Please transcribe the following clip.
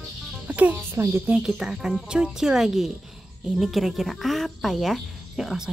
Oke, selanjutnya kita akan cuci lagi. Ini kira-kira apa ya? Yuk langsung.